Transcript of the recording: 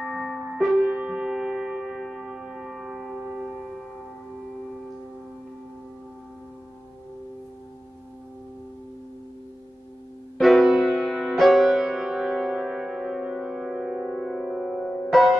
(no speech)